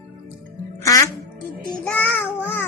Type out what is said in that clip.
Ha? Titilawa.